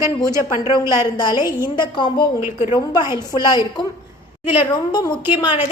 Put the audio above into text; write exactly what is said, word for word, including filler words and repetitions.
பூஜை பண்ணுறவங்களா இருந்தாலே இந்த காம்போ உங்களுக்கு ரொம்ப ஹெல்ப்ஃபுல்லாக இருக்கும். இதில் ரொம்ப முக்கியமானது.